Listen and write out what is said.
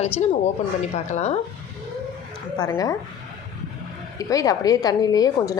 கழித்து நம்ம ஓப்பன் பண்ணி பார்க்கலாம். பாருங்கள், இப்போ இது அப்படியே தண்ணியிலேயே கொஞ்சம்.